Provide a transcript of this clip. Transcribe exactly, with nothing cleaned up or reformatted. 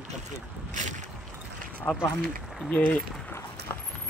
करते हैं। अब हम ये।